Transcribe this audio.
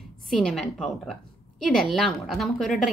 Cinnamon powder. ഇതെല്ലാം കൂടെ നമുക്കൊരു ഡ്രിങ്ക്.